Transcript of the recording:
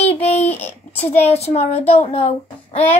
Maybe today or tomorrow, don't know. And I